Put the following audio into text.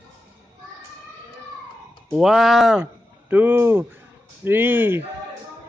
1, 2, 3.